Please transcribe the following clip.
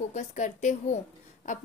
Focus करते हो।